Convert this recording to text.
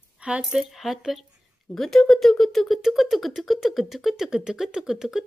हाथ पैर, हाथ पैर। गुतु गुतु गुतु गुतु गुतु गुतु गुतु गुतु गुतु गुतु गुतु गुतु गुतु।